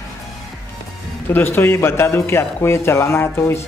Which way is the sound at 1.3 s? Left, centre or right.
Left.